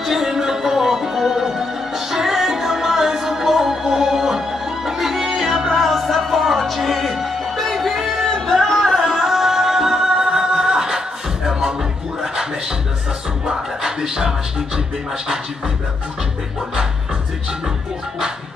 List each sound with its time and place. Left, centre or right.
0.0 s music: centre
5.8 s music: centre
8.3 s music: centre
9.1 s music: centre
13.5 s music: right